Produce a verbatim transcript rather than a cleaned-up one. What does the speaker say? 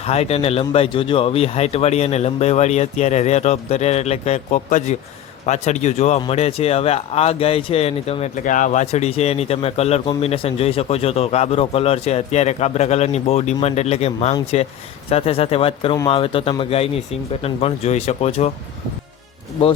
Height અને લંબાઈ જોજો, આવી હાઇટવાળી અને લંબાઈવાળી અત્યારે rare of the rare, એટલે કે કોક જ વાછડિયું જોવા મળે છે. હવે આ ગાય છે એની તમે, એટલે કે આ વાછડી છે એની તમે કલર કોમ્બિનેશન જોઈ શકો છો, તો કાબરો કલર છે. અત્યારે કાબરા કલરની બહુ ડિમાન્ડ એટલે કે માંગ છે. સાથે સાથે વાત કરવામાં આવે તો તમે ગાયની સિંગ પેટર્ન પણ જોઈ શકો છો. બહુ.